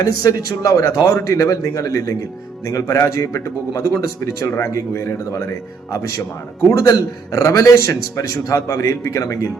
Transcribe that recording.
അനുസരിച്ചുള്ള ഒരു authority level നിങ്ങളിലില്ലെങ്കിൽ നിങ്ങൾ പരാജയപ്പെട്ടു പോകും. അതുകൊണ്ട് സ്പിരിച്വൽ റാങ്കിങ് ഉയരേണ്ടത് വളരെ ആവശ്യമാണ്. കൂടുതൽ റെവലേഷൻസ് പരിശുദ്ധാത്മാവിനെ ഏൽപ്പിക്കണമെങ്കിൽ.